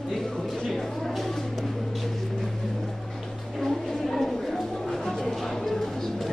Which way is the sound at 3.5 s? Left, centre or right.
Centre.